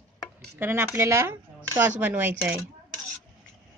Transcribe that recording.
कारण आपल्याला सॉस बनवायचा आहे.